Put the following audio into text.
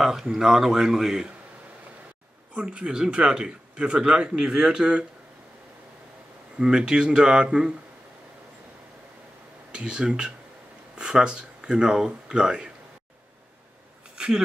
8 Nanohenry. Und wir sind fertig. Wir vergleichen die Werte mit diesen Daten. Die sind fast genau gleich. Viele